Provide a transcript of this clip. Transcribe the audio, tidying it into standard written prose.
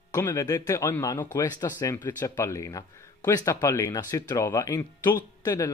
Come vedete ho in mano questa semplice pallina. Questa pallina si trova in tutte le